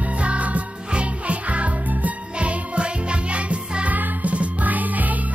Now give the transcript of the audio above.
作輕氣候，你會更欣賞。為你。